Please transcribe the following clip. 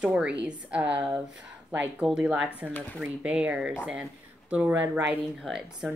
Stories of like Goldilocks and the Three Bears and Little Red Riding Hood. So.